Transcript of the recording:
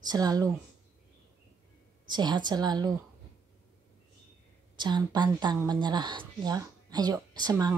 Selalu sehat selalu. Jangan pantang menyerah ya. Ayo semangat.